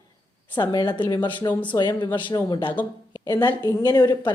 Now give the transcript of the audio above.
സമ്മേളനത്തിൽ വിമർശനവും സ്വയം വിമർശനവും ഉണ്ടാകും. എന്നാൽ ഇങ്ങനെ ഒരു